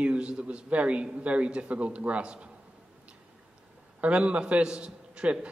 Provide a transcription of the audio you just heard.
News that was very, very difficult to grasp. I remember my first trip